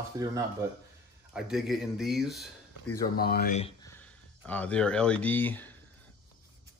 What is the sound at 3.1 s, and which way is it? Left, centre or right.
Speech, left.